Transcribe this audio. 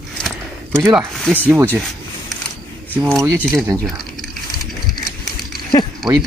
回去了，给媳妇去，媳妇又去县城去了。我一。